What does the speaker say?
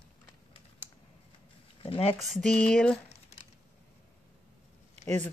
The next deal is